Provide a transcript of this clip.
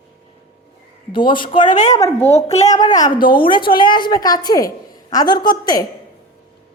দোষ করবে আবার বকলে আবার দৌড়ে চলে আসবে কাছে আদর করতে।